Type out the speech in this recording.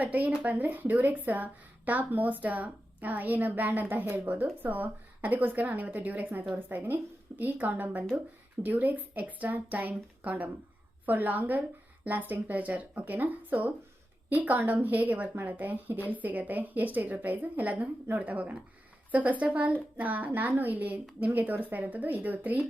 But ಏನಪ್ಪ ಅಂದರೆ, Durex top most ಏನು ಬ್ರ್ಯಾಂಡ್ ಅಂತ ಹೇಳ್ಬೋದು. ಸೊ ಅದಕ್ಕೋಸ್ಕರ ನಾನು ಇವತ್ತು ಡ್ಯೂರೆಕ್ಸ್ನ ತೋರಿಸ್ತಾ ಇದ್ದೀನಿ. ಈ ಕಾಂಡಮ್ ಬಂದು Durex Extra Time condom for longer lasting pleasure, ಓಕೆನಾ? ಸೊ ಈ ಕಾಂಡಮ್ ಹೇಗೆ ವರ್ಕ್ ಮಾಡುತ್ತೆ, ಇದು ಎಲ್ಲಿ ಸಿಗುತ್ತೆ, ಎಷ್ಟು ಇದ್ರ ಪ್ರೈಸ್, ಎಲ್ಲದನ್ನು ನೋಡ್ತಾ ಹೋಗೋಣ. So first of all ನಾನು ಇಲ್ಲಿ ನಿಮಗೆ ತೋರಿಸ್ತಾ ಇರೋಂಥದ್ದು ಇದು 3.